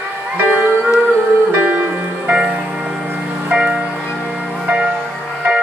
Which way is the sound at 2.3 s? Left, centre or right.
Centre.